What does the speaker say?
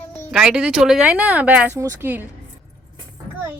গাড়িটা যদি চলে যায় না, ব্যাস মুশকিল। কই?